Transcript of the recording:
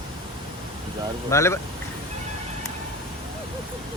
భలే.